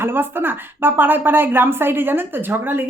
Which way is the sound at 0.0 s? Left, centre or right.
Right.